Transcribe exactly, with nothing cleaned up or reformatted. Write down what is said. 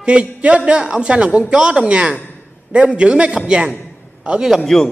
Khi chết đó, ông sanh làm con chó trong nhà để ông giữ mấy cặp vàng ở cái gầm giường.